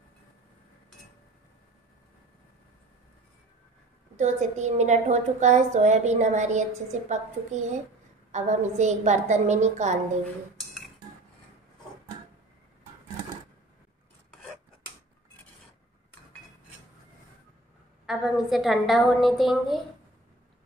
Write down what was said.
2 से 3 मिनट हो चुका है, सोयाबीन हमारी अच्छे से पक चुकी है। अब हम इसे एक बर्तन में निकाल लेंगे। अब हम इसे ठंडा होने देंगे।